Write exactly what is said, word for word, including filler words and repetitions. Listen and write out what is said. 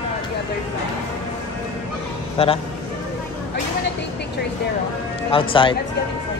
The other side. Tara. Or you wanna take pictures there? Oh? Outside. Let's get inside.